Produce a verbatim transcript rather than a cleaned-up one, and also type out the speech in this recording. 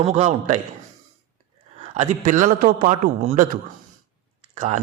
ఉంటాయి. అది పిల్లలతో పాటు ఉండదు. కానీ.